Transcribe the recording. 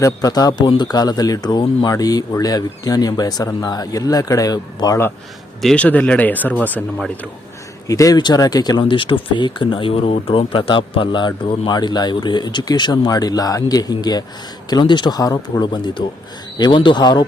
ಪ್ರತಾಪ್ ಒಂದು ಕಾಲದಲ್ಲಿ ಡ್ರೋನ್ ಮಾಡಿ ಒಳ್ಳೆಯ ವಿಜ್ಞಾನಿ ಎಂಬ ಹೆಸರನ್ನು ಎಲ್ಲ ಕಡೆ, ಬಹಳ ದೇಶದೆಲ್ಲೆಡೆ ಹೆಸರುವಾಸಿಯನ್ನು ಮಾಡಿದರು. ಇದೇ ವಿಚಾರಕ್ಕೆ ಕೆಲವೊಂದಿಷ್ಟು ಫೇಕ್, ಇವರು ಡ್ರೋನ್ ಪ್ರತಾಪ್ ಅಲ್ಲ, ಡ್ರೋನ್ ಮಾಡಿಲ್ಲ, ಇವರು ಎಜುಕೇಷನ್ ಮಾಡಿಲ್ಲ, ಹಂಗೆ ಹಿಂಗೆ ಕೆಲವೊಂದಿಷ್ಟು ಆರೋಪಗಳು ಬಂದಿದ್ದು. ಈ ಒಂದು ಆರೋಪ.